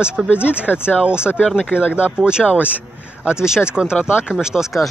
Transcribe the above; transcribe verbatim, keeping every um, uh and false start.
Победить, хотя у соперника иногда получалось отвечать контратаками, что скажешь?